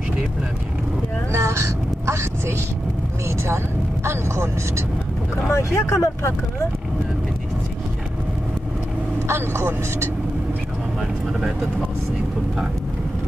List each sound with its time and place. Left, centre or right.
1.3 s a sound: right
3.3 s speech: right
5.5 s speech: left
9.3 s speech: right
11.0 s speech: centre